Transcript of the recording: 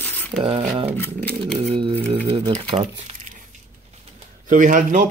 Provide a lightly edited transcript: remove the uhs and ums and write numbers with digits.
Let's cut. So we had no